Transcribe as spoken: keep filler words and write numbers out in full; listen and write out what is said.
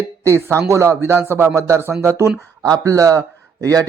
ते सांगोला विधानसभा मतदारसंघातून आपलं या.